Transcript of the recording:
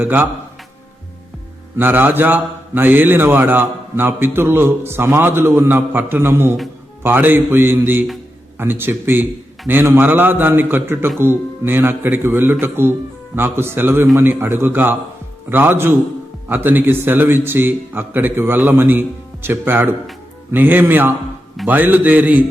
నా రాజా, నా ఏలినవాడా, నా పితరులు సమాధులు ఉన్న పట్టణము పాడైపోయింది అని చెప్పి, నేను మరలా దాన్ని కట్టుటకు నేను అక్కడికి వెళ్ళుటకు నాకు సెలవిమ్మని అడుగగా, రాజు అతనికి సెలవిచ్చి అక్కడికి వెళ్ళమని చెప్పాడు. నెహెమ్యా బయలుదేరి.